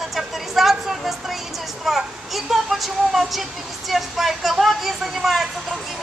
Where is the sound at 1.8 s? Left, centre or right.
Centre.